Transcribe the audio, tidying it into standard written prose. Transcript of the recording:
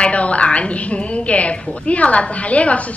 到眼影嘅盤。之後啦，就係呢一個雪。